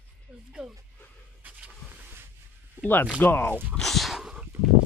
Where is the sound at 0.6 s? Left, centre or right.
Centre.